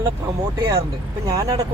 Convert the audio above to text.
Promote ചെയ്യാറുണ്ട്. ഇപ്പൊ ഞാനടക്കം.